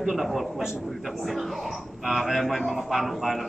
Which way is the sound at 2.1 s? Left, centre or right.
Centre.